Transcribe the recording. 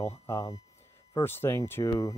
First thing to